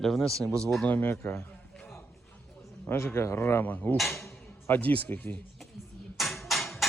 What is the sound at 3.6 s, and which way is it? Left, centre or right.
Speech, left.